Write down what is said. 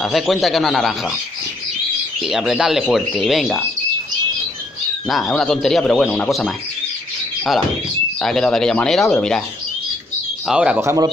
Haced cuenta que es una naranja. Y apretarle fuerte y venga. Nada, es una tontería, pero bueno, una cosa más. Hala, ha quedado de aquella manera, pero mirad. Ahora cogemos los